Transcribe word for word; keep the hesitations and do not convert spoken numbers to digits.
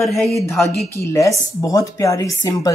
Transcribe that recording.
है ये धागे की लेस, बहुत प्यारी सिंपल।